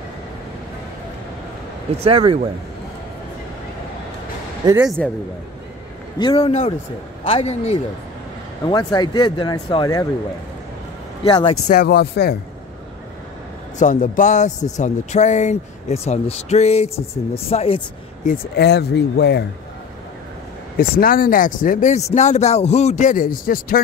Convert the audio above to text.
It's everywhere. It is everywhere. You don't notice it. I didn't either. And once I did, then I saw it everywhere. Yeah, like savoir-faire. It's on the bus, it's on the train, it's on the streets, it's in the sun, it's everywhere. It's not an accident, but it's not about who did it. It's just turning.